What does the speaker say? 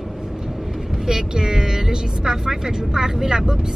Fait que là, j'ai super faim, fait que je veux pas arriver là-bas puis